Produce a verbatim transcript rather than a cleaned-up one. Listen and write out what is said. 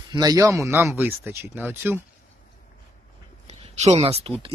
На яму нам вистачить. На оцю. Що в нас тут?